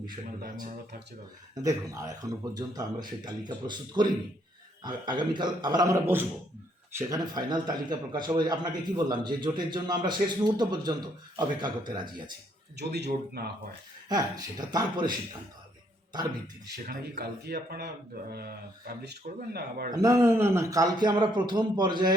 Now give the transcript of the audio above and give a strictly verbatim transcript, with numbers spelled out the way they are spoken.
বিষয়গুলো আছে। ডায়মন্ড থাকছে কালকে। দেখুন, আর এখনো পর্যন্ত আমরা সেই তালিকা প্রস্তুত করিনি। আ- আগামীকাল আবার আমরা বসবো, সেখানে ফাইনাল তালিকা প্রকাশ হবে। আপনাকে কি বললাম যে জোটের জন্য আমরা শেষ মুহূর্ত পর্যন্ত অপেক্ষা করতে রাজি আছি। যদি জোট না হয়? হ্যাঁ, সেটা তারপরে সিদ্ধান্ত হবে, তার ভিত্তিতে। সেখানে কি কালকেই আপনারা পাবলিশ করবেন না আবার? না না না না, কালকে আমরা প্রথম পর্যায়ে।